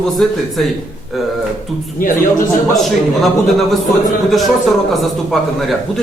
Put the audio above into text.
Возити цей тут цю Ні, я вже трубу в машині, згадав про неї. вона буде на висоці, буде шоста рота заступати в наряд, буде.